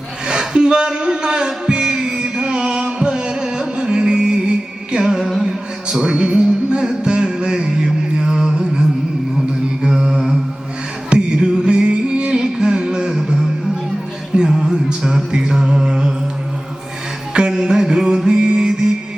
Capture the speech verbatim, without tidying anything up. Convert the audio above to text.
വർണ്ണ പീതാംബരമണിക്കാൻ സ്വർണ്ണ തളയും ഞാനന്നു നൽകാം. തിരുമേൽ കളഭം ഞാൻ ചാർത്തിടാം. കണ്ണനു നീതി.